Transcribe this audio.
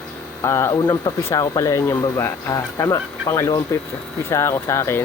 Unang papisa ko pala yan yung baba. Tama, pangalawang pisa ko sa akin.